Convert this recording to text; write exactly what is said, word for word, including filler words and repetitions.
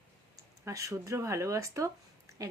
আর শূদ্র ভালোবাসত।